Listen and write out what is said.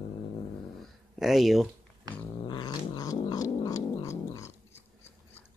Hey, you.